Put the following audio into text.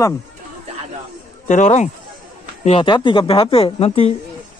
Tidak ada. Tiada orang. Ya, hati-hati ke PHP nanti.